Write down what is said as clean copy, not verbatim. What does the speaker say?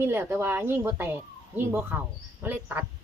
แล้วแต่ว่ายิงบ่แตกยิงบ่เข้ามันเลยตัด